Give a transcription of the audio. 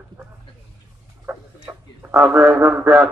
আপনি একজন।